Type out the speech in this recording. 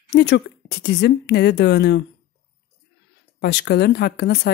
Ne çok titizim ne de dağınığım. Başkalarının hakkına